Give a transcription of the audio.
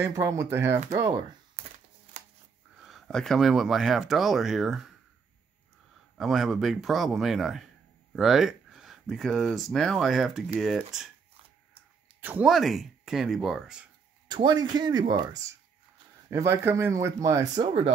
Same problem with the half dollar. I come in with my half dollar here, I'm going to have a big problem, ain't I? Right? Because now I have to get 20 candy bars. 20 candy bars. If I come in with my silver dollar,